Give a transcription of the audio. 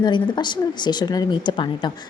എന്ന് പറയുന്നത് വർഷങ്ങൾക്ക് ശേഷമുള്ള ഒരു മീറ്റപ്പാണ് കേട്ടോ.